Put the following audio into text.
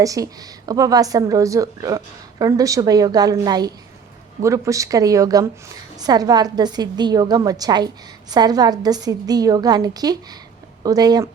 ఉపవాసం రోజు రెండు శుభయోగాలున్నాయి. గురు పుష్కర యోగం, సర్వార్థ సిద్ధి యోగం వచ్చాయి. సర్వార్థ సిద్ధి యోగానికి ఉదయం.